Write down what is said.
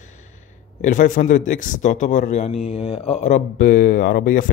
ال 500 X تعتبر يعني أقرب عربية في.